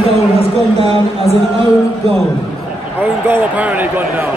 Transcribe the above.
Goal has gone down as an own goal. Own goal apparently gone down.